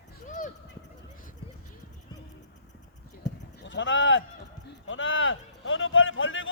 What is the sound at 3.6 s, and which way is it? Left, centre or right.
Speech, left.